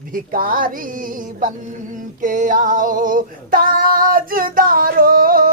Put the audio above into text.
भिखारी बन के आओ ताजदारो।